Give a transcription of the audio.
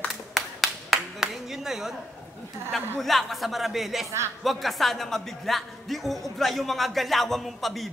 Ang galing, yun na yun. Nagmula ka sa Mariveles, huwag ka sana mabigla. Di uubra yung mga galawan mong pabibo.